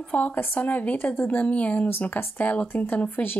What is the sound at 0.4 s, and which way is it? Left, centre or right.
Speech, left.